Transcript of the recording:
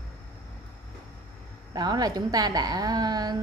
Đó là chúng ta đã.